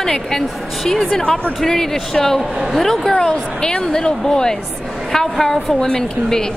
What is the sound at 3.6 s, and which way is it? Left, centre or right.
A woman's voice, centre.